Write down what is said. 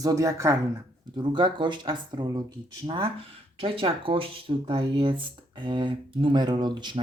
Zodiakalna, druga kość astrologiczna, trzecia kość tutaj jest numerologiczna.